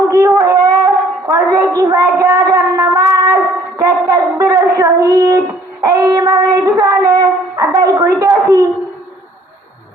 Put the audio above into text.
কি হয়ে ফরজে কিফায়াত জানাজার নামাজ চার তাকবীরের সহিত এই ইমামের পিছনে আদায় করিতেছি।